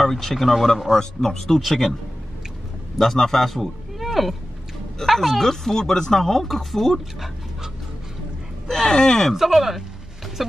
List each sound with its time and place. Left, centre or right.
0.0 s speech: centre
0.9 s speech: centre
1.5 s speech: centre
3.0 s speech: centre
4.0 s a sound: centre
5.0 s speech: centre
5.5 s speech: centre
8.6 s speech: centre
9.0 s speech: left
9.5 s a sound: centre